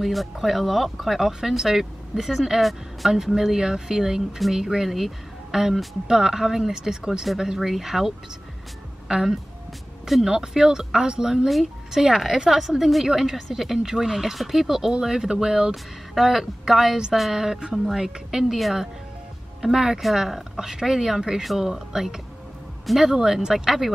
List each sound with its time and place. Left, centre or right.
0.0 s speech: centre
9.1 s speech: centre
11.4 s speech: centre
15.7 s speech: centre